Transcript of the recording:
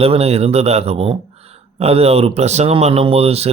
பலவீனம் இருந்ததாகவும், அது அவர் பிரசங்கம் பண்ணும்போதும் சரி.